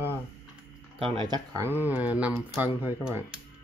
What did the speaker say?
Con này chắc khoảng 5 phân thôi các bạn.